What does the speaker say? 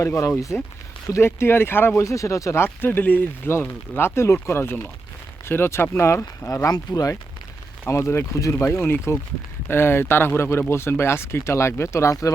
গাড়ি করা হয়েছে। শুধু একটি গাড়ি খারাপ হয়েছে, সেটা হচ্ছে রাত্রে রাতে লোড করার জন্য। সেটা হচ্ছে আপনার রামপুরায় আমাদের এক হুজুর ভাই, উনি খুব তাড়াহুড়া করে বলছেন ভাই আজকে এটা লাগবে। তো রাত্রে।